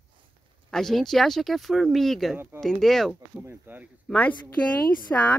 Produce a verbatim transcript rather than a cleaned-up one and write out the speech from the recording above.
A gente acha que é formiga, entendeu? Mas quem sabe.